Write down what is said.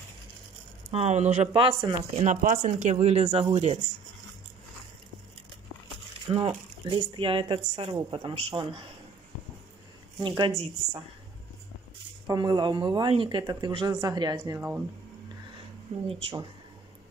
А, он уже пасынок, и на пасынке вылез огурец. Но лист я этот сорву, потому что он не годится. Помыла умывальник этот и уже загрязнила он. Ну ничего.